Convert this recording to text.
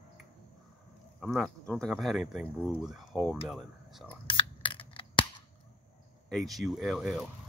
I don't think I've had anything brewed with Hull melon. So Hull.